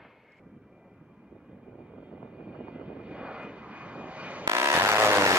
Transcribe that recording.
(no speech)